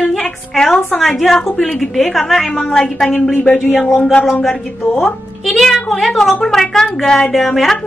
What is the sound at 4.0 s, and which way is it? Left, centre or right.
Speech, centre.